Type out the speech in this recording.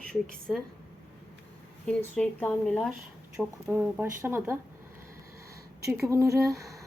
Şu ikisi. Henüz renklenmeler çok başlamadı. Çünkü bunları